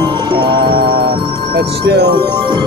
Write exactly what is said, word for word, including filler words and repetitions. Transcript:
Uh, but still.